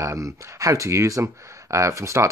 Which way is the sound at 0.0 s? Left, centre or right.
Right.